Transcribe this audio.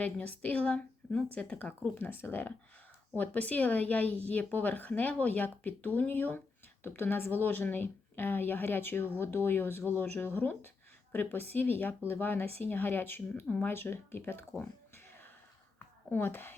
Середньостигла, ну, це така крупна селера. От, посіяла я її поверхнево, як петунію, тобто на зволожений я гарячою водою зволожую ґрунт. При посіві я поливаю насіння гарячим, ну, майже кип'ятком. От.